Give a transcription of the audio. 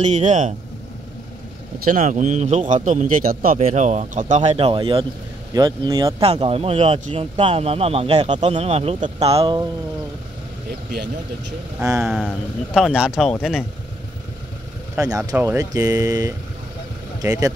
Li thế chứ nào cũng lúc họ tôi mình chơi cho to về thôi, có tao hay đầu giờ giờ thang gọi mà giờ chỉ dùng ta mà cái có tao nó mà lúc tao tao à thao nhà thầu thế này, thao nhà thầu thế chị cái.